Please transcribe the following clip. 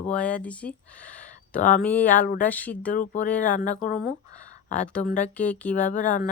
বয়া দিছি। তো আমি এই আলুটা সিদ্ধর উপরে রান্না করবো, আর তোমরা কে কীভাবে রান্না।